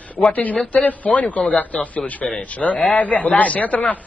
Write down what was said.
O atendimento telefônico é um lugar que tem uma fila diferente, né? É verdade. Quando você entra na